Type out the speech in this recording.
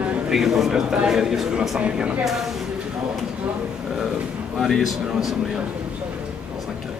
Regelbundet eller är det just för de här samlingarna? Nej, det är just för de här samlingarna man snackar.